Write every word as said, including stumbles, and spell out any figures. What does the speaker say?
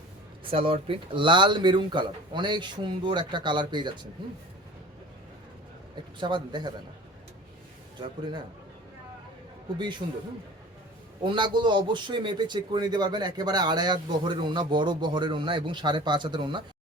Salwar print লাল maroon colour, অনেক সুন্দর একটা কালার পেয়ে যাচ্ছেন। হুম, একটু চাপা দেখা যায় না, জয়পুরি না, খুবই সুন্দর। হুম, ওড়নাগুলো অবশ্যই মেপে চেক করে নিতে পারবেন। একেবারে আড়াই হাত বহরের ওড়না, বড় বহরের ওড়না এবং সাড়ে পাঁচ হাতের ওড়না।